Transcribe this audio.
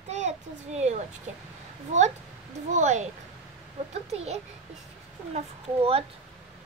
Это зверечки. Вот дворик. Вот тут и есть, естественно, вход.